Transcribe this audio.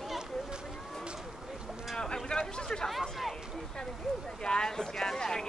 No, I was at your sister's house last night. Yes. She got